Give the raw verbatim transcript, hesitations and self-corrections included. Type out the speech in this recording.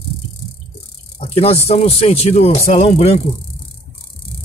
Aqui nós estamos no sentido Salão Branco.